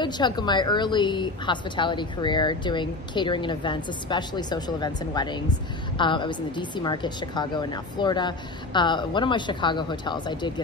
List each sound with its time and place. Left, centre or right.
0.0 s a woman's voice: centre